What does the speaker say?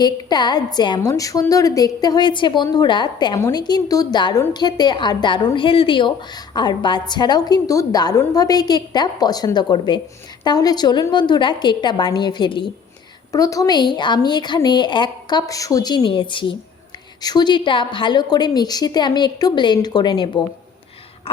কেকটা যেমন সুন্দর দেখতে হয়েছে বন্ধুরা, তেমনই কিন্তু দারুণ খেতে আর দারুণ হেলদিও, আর বাচ্চারাও কিন্তু দারুণভাবে এই কেকটা পছন্দ করবে। তাহলে চলুন বন্ধুরা, কেকটা বানিয়ে ফেলি। প্রথমেই আমি এখানে 1 কাপ সুজি নিয়েছি। সুজিটা ভালো করে মিক্সিতে আমি একটু ব্লেন্ড করে নেব।